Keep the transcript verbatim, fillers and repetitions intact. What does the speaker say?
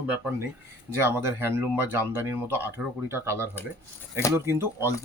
ব্যাপার নেই যে আমাদের হ্যান্ডলুম বা জামদানির মতো আঠেরো কুড়িটা কালার হবে। এগুলোর কিন্তু অল্প।